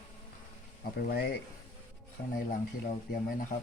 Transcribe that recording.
เอาไปไว้ ข้างในลังที่เราเตรียมไว้นะครับ